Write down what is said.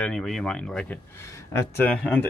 Anyway, you mightn't like it. And